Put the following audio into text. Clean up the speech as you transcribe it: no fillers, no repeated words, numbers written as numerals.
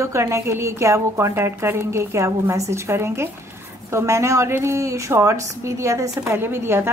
करने के लिए क्या वो कांटेक्ट करेंगे, क्या वो मैसेज करेंगे। तो मैंने ऑलरेडी शॉर्ट्स भी दिया था, इससे पहले भी दिया था।